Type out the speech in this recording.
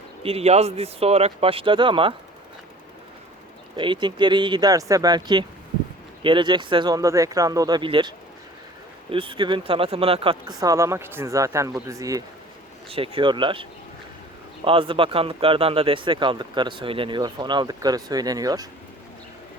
Bir yaz dizisi olarak başladı ama reytingleri iyi giderse belki gelecek sezonda da ekranda olabilir. Üsküp'ün tanıtımına katkı sağlamak için zaten bu diziyi çekiyorlar. Bazı bakanlıklardan da destek aldıkları söyleniyor, fon aldıkları söyleniyor.